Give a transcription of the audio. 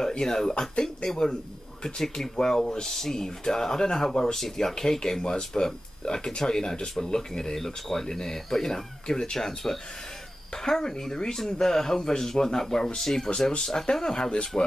You know, I think they weren't particularly well received. I don't know how well received the arcade game was, but I can tell you now, just by looking at it, it looks quite linear. But, you know, give it a chance. But apparently, the reason the home versions weren't that well received was there was, I don't know how this works.